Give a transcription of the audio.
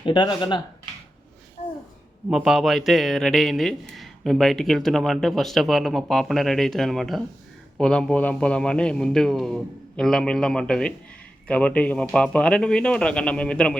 ఇటారా కన్నా. మా పాప అయితే రెడీ అయింది. మేము బయటికి వెళ్తున్నామంటే first of all మా పాపనే రెడీ అవుతుంది అనమాట. పోదాం పోదాం పోదాం అని ముందు వెళ్దాం వెళ్దాం అంటది. కాబట్టి ఇక మా పాప, అరే నువ్వు ఈడనే ఉండరా కన్నా, మేమిద్దరం.